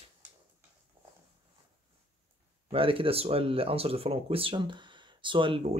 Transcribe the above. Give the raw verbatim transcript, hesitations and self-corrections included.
بعد كده السؤال answer the following question. السؤال بيقول.